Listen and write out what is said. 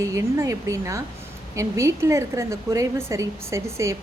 எண்ணம் எப்படின்னா, என் வீட்டில் இருக்கிற அந்த குறைவு சரி செய்ய.